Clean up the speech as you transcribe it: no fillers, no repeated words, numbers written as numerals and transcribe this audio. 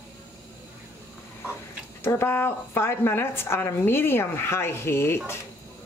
For about 5 minutes on a medium-high heat.